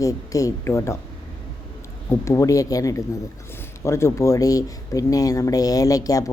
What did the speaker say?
ഒക്കെ ഇട്ടു കേട്ടോ. ഉപ്പുപൊടിയൊക്കെയാണ് ഇടുന്നത്. കുറച്ച് ഉപ്പുപൊടി, പിന്നെ നമ്മുടെ ഏലക്ക.